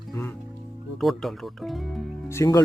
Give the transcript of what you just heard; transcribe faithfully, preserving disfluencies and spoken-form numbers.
Hmm total total single.